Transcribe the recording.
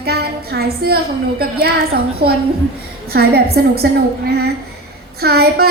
การขายเสื้อของหนูกับย่าสองคน ขายแบบสนุกสนุกๆนะคะ ขายไป